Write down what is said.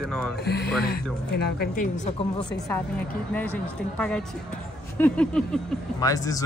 19,41. 19,41. Só como vocês sabem aqui, né, gente, tem que pagar tipo. Mais 18.